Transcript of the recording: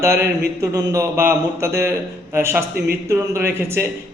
মৃত্যুদণ্ড বা মুরতাদের শাস্তি মৃত্যুদণ্ড রেখেছে।